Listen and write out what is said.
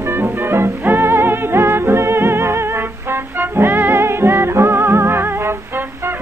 Painted lips, painted eyes.